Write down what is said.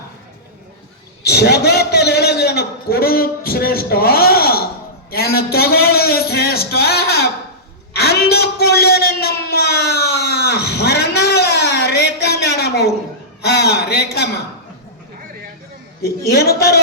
ಜಗತ್ತದೊಳಗೇನು ಕೊಡುವುದು ಶ್ರೇಷ್ಠ? ಏನ ತಗೊಳ್ಳೋದು ಶ್ರೇಷ್ಠ? ಅಂದ ಕೂಡಲೇ ನಮ್ಮ ಹರನಾಳ ರೇಖಾ ಮೇಡಮ್ ಅವರು. ಹಾ, ರೇಖಾಮ. ಏನಂತಾರ?